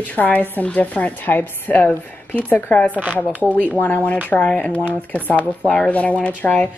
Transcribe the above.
Try some different types of pizza crust. Like I have a whole wheat one I want to try and one with cassava flour that I want to try.